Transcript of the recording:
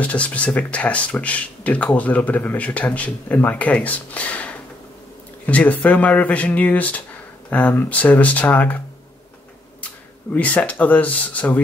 Just a specific test which did cause a little bit of image retention in my case. You can see the firmware revision used, service tag, reset others, so